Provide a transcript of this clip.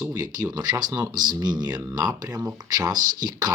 Який одночасно змінює напрямок, час і.